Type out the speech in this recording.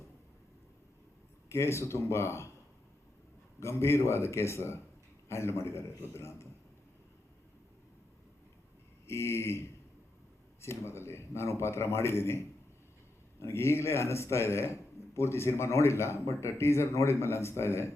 Case ತುಂಬ ಗಂಭೀರವಾದ case handle ಮಾಡಿದ್ದಾರೆ ರುದ್ರ ಅಂತ. ಈ ಸಿನಿಮಾದಲ್ಲಿ ನಾನು ಪಾತ್ರ ಮಾಡಿದ್ದೀನಿ. ನನಗೆ ಈಗಲೇ ಅನ್ನಿಸ್ತಾ ಇದೆ, ಪೂರ್ತಿ ಸಿನಿಮಾ ನೋಡಿಲ್ಲ, ಬಟ್ ಟೀಸರ್ ನೋಡಿದ ಮೇಲೆ ಅನ್ನಿಸ್ತಾ ಇದೆ.